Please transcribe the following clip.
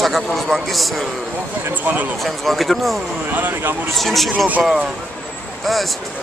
საქართველოს ბანკის ხელმძღვანელობა. არ არის გამორიცხული შიმშილობა და ესეთი.